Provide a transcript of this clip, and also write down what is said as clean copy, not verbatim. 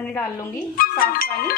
डाल लूँगी, साफ पानी।